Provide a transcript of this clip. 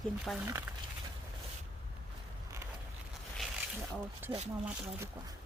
กินไปนะ เดี๋ยวเอาเชือกมามัดไว้ดีกว่า